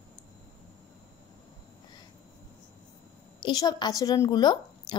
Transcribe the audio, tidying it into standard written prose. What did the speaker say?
এইসব আচরণগুলো।